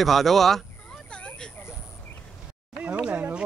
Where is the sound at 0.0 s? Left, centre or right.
Centre.